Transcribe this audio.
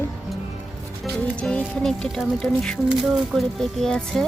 এই যে এখানে একটা টমেটো অনেক সুন্দর করে পেকে আছে।